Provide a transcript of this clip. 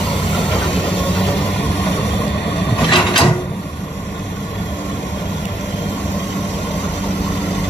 (no speech)